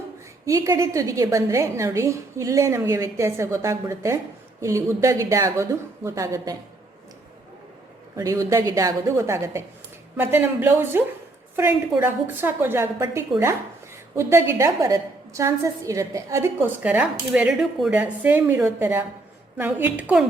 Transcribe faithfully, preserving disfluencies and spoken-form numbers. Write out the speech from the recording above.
ಈ ಕಡೆ ತುದಿಗೆ ಬಂದರೆ ನೋಡಿ, ಇಲ್ಲೇ ನಮಗೆ ವ್ಯತ್ಯಾಸ ಗೊತ್ತಾಗ್ಬಿಡುತ್ತೆ. ಇಲ್ಲಿ ಉದ್ದ ಗಿಡ್ಡ ಆಗೋದು ಗೊತ್ತಾಗುತ್ತೆ ನೋಡಿ, ಉದ್ದ ಗಿಡ್ಡ ಆಗೋದು ಗೊತ್ತಾಗುತ್ತೆ. ಮತ್ತು ನಮ್ಮ ಬ್ಲೌಸು ಫ್ರಂಟ್ ಕೂಡ ಹುಕ್ಸ್ ಹಾಕೋ ಜಾಗ ಪಟ್ಟಿ ಕೂಡ ಉದ್ದ ಗಿಡ್ಡ ಬರತ್ತೆ ಚಾನ್ಸಸ್ ಇರುತ್ತೆ. ಅದಕ್ಕೋಸ್ಕರ ಇವೆರಡೂ ಕೂಡ ಸೇಮ್ ಇರೋ ಥರ ನಾವು ಇಟ್ಕೊಂಡು.